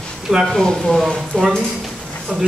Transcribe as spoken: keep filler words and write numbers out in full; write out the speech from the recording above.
Lack of uh, farming.